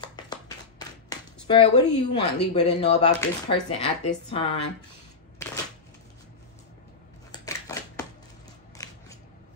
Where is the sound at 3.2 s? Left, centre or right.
Centre.